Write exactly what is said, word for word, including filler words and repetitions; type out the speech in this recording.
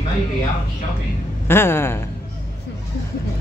May be out shopping.